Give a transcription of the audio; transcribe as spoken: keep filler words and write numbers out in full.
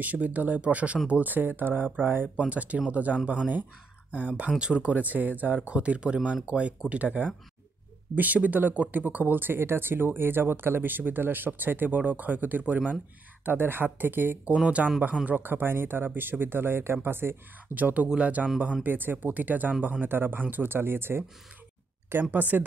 বিশ্ববিদ্যালয় প্রশাসন বলছে তারা প্রায় পঞ্চাশটির মতো যানবাহনে ভাঙচুর করেছে, যার ক্ষতির পরিমাণ কয়েক কোটি টাকা। বিশ্ববিদ্যালয় কর্তৃপক্ষ বলছে এটা ছিল এ যাবৎকালে বিশ্ববিদ্যালয়ের সবচাইতে বড় ক্ষয়ক্ষতির পরিমাণ। তাদের হাত থেকে কোনো যানবাহন রক্ষা পায়নি। তারা বিশ্ববিদ্যালয়ের ক্যাম্পাসে যতগুলা যানবাহন পেয়েছে প্রতিটা যানবাহনে তারা ভাঙচুর চালিয়েছে। ক্যাম্পাসে।